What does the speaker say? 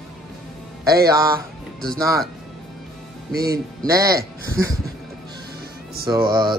Eya does not mean nah. So